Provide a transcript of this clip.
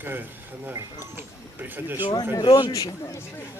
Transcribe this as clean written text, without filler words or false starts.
Она приходящая, Громче.